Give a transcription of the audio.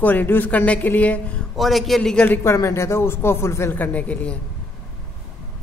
को रिड्यूस करने के लिए, और एक ये लीगल रिक्वायरमेंट है तो उसको फुलफिल करने के लिए।